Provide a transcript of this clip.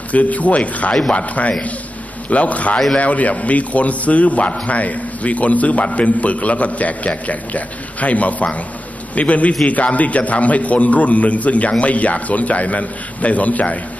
คือช่วยขายบัตรให้ แล้วขายแล้วเนี่ยมีคนซื้อบัตรให้มีคนซื้อบัตรเป็นปึกแล้วก็แจกแจกแจกแจกให้มาฟังนี่เป็นวิธีการที่จะทำให้คนรุ่นหนึ่งซึ่งยังไม่อยากสนใจนั้นได้สนใจ